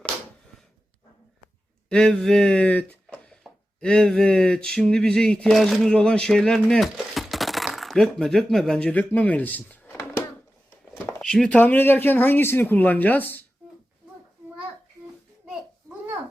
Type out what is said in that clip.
Evet. Evet. Şimdi bize ihtiyacımız olan şeyler ne? Dökme dökme. Bence dökmemelisin. Şimdi tamir ederken hangisini kullanacağız? Bunu.